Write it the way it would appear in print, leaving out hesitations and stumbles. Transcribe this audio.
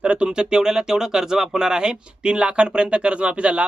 तर तुमचं तेवढ्याला तेवढं कर्जमाफ होणार आहे. 3 लाखांपर्यंत कर्जमाफीचा लाभ.